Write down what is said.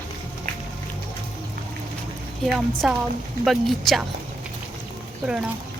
हे आमचा बगीचा पूर्ण.